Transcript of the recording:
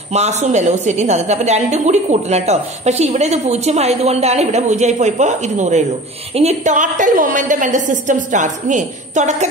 മാസും വെലോസിറ്റിയും തന്നിട്ട്. അപ്പൊ രണ്ടും കൂടി കൂട്ടണം കേട്ടോ. പക്ഷെ ഇവിടെ ഇത് പൂജ്യമായതുകൊണ്ടാണ് ഇവിടെ പൂജ്യമായി പോയപ്പോ 200 ഉള്ളൂ. ഇനി total momentum and system starts. ഇനി തുടക്ക.